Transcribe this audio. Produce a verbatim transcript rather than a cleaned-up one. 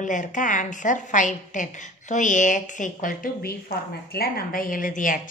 இருக்க answer five ten. So A X equal to B ஃபார்மேட்டில் நம்ம எழுதியாச்சு.